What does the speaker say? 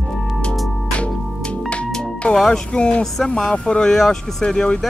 Eu acho que um semáforo aí acho que seria o ideal.